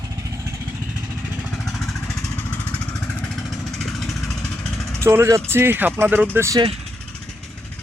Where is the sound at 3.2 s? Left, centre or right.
Centre.